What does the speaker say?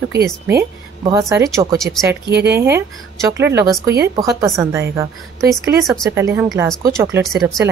क्योंकि इसमें बहुत सारे choco chips add किए गए हैं। चॉकलेट लवर्स को ये बहुत पसंद आएगा। तो इसके लिए सबसे पहले हम ग्लास को चॉकलेट सिरप से